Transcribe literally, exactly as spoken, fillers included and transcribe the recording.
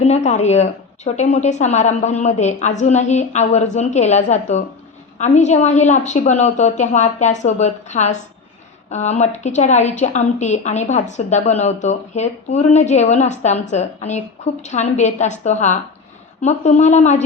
लग्नकार्य, छोटे मोठे समारंभांमध्ये अजूनही आवर्जून केला जातो. आम्ही जेव्हा ही लापशी बनवतो तेव्हा त्यासोबत खास मटकीच्या डाळीची आमटी आणि भातसुद्धा बनवतो. हे पूर्ण जेवण असतं आमचं आणि खूप छान बेत असतो हा. मग तुम्हाला माझी.